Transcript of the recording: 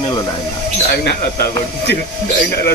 Ini lho ndak enak. Ndak enak lah takon. Ndak enak lah.